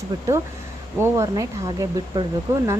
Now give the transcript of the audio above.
ಬಿಟ್ಟು over night ಹಾಗೆ ಬಿಟ್ಬಿಡಬೇಕು.